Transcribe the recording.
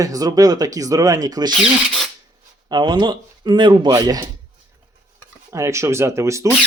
Зробили такі здоровенні клешні, а воно не рубає. А якщо взяти ось тут,